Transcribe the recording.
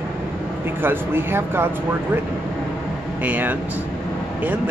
Because we have God's Word written. And in